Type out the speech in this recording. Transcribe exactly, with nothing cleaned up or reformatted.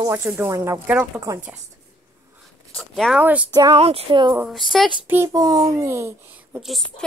What you're doing now? Get up the contest. Now it's down to six people only. We just.